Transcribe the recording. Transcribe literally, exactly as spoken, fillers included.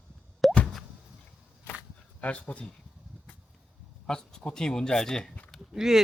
발수 코팅. 발수 코팅이 뭔지 알지? 위에.